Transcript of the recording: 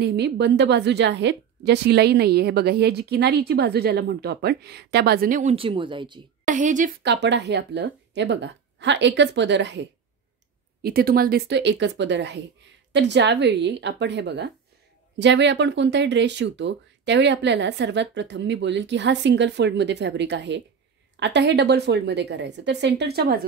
नेहमी बंद बाजू ज्या आहेत, ज्या शिलाई नाही आहे, हे बघा, ही जी किनारीची बाजू ज्याला म्हणतो आपण, त्या बाजूने उंची मोजायची. हे जे कापड आहे आपलं, हे बघा, हा एकच पदर आहे, इथे तुम्हाला दिसतोय एकच पदर आहे. तर ज्यावेळी आपण हे बघा, ज्यावेळी आपण कोणताही ड्रेस शिवतो त्यावेळी आपल्याला सर्वात प्रथम मी बोलेल की हा सिंगल फोल्डमध्ये फॅब्रिक आहे. आता हे डबल फोल्डमध्ये करायचं, तर सेंटरच्या बाजू.